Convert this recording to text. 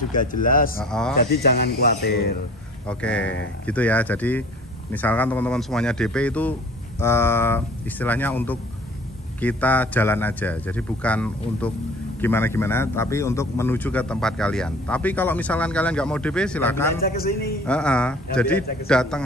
Juga jelas. Jadi jangan khawatir. Oke, gitu ya. Jadi misalkan teman-teman semuanya DP itu istilahnya untuk kita jalan aja. Jadi bukan untuk gimana-gimana, tapi untuk menuju ke tempat kalian. Tapi kalau misalkan kalian nggak mau DP, silakan. Aja ke sini. Jadi datang.